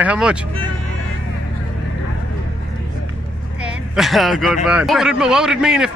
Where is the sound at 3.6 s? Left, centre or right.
Centre.